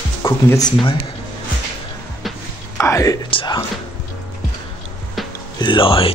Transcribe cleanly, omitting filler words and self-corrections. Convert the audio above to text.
Gucken jetzt mal. Alter. Leute.